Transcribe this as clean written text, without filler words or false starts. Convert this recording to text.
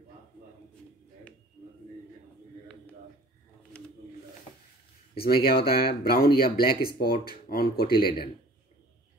इसमें क्या होता है? ब्राउन या black spot on cotyledon.